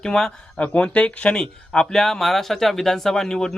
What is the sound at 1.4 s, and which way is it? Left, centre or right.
Speech, centre.